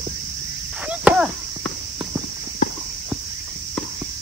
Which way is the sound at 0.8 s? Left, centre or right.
Centre.